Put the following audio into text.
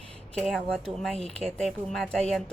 gehavatthumhi khette, bhummā cāyantu